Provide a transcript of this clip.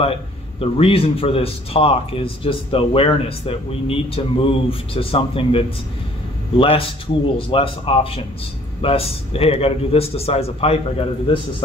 But the reason for this talk is just the awareness that we need to move to something that's less tools, less options, less, hey, I got to do this to size a pipe, I got to do this to